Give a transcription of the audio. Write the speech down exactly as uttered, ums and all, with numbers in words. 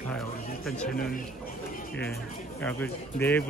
봐요. 일단 쟤는 예, 약을 내부.